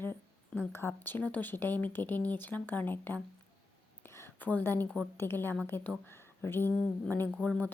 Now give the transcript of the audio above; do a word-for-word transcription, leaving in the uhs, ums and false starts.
খাপ ছিল, তো সেটাই আমি কেটে নিয়েছিলাম, কারণ একটা ফুলদানি করতে গেলে আমাকে তো রিং মানে গোল মতো।